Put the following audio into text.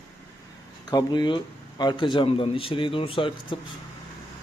Kabloyu arka camdan içeriye doğru sarkıtıp.